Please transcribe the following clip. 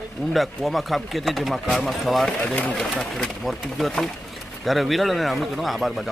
ઊંડા કૂવામાં ખાબકી હતી, જેમાં કારમાં સવાર અજયનું ઘટના સ્થળે જ મોત નીપજ્યું હતું. જ્યારે વિરલ અને અમિતનો આબાદ બચાવ.